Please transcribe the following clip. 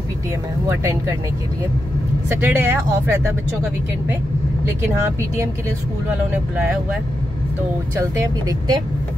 PTM है वो attend करने के लिए। सैटरडे है, ऑफ रहता है बच्चों का वीकेंड पे, लेकिन हाँ पीटीएम के लिए स्कूल वालों ने बुलाया हुआ है, तो चलते हैं अभी देखते हैं।